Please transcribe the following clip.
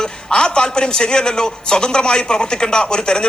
ആ താല്പര്യം ശരിയല്ലല്ലോ. സ്വതന്ത്രമായി പ്രവർത്തിക്കേണ്ട ഒരു തെരഞ്ഞെടുപ്പ്.